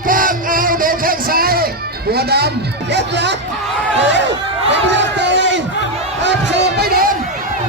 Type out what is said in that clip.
ปักเอาโดนแข้งซ้ายบัวดำเย็ดละโอ้ยเป็นยักษ์เลย อับศอกไม่โดน.